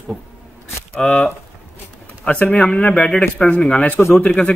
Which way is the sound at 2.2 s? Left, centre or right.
Left.